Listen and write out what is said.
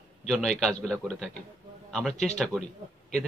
জন্য এই কাজগুলো করে থাকি। আমরা চেষ্টা করি এদের।